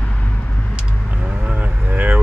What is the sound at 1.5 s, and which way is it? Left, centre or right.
Vehicle, right.